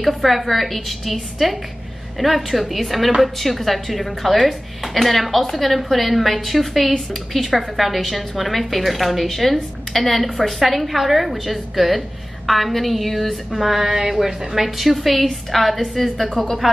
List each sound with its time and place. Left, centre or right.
0.0 s a woman's voice: centre